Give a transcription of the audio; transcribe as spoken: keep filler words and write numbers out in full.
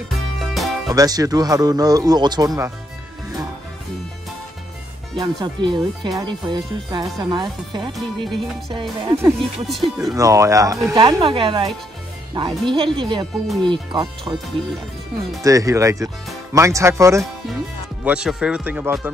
Og hvad siger du? Har du noget ud over tordenvejr? Jamen, så bliver jeg jo ikke færdig, for jeg synes, der er så meget forfærdeligt i det hele taget i verden lige for tiden. Nå ja, I Danmark er der ikke. Nej, vi er heldige ved at bo i et godt, trygt lille land. Det er helt rigtigt. Mange tak for det. Mm. What's your favorite thing about.